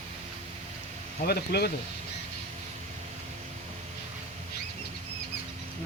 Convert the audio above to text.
হবে তো, ফুল হবে তো।